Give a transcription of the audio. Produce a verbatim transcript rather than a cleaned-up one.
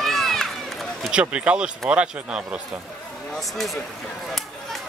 Ты что, прикалываешься? Поворачивать надо просто. У нас снизу.